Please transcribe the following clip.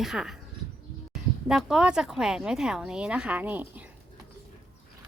ค่ะ แล้วก็จะแขวนไว้แถวนี้นะคะนี่